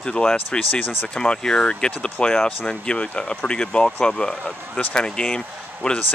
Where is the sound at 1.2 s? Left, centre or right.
Centre.